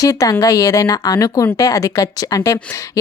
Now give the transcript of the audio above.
ఖచ్చితంగా ఏదైనా అనుకుంటే అది అంటే.